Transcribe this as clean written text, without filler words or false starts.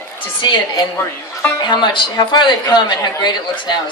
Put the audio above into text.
To see it and how far they've come and how great it looks now.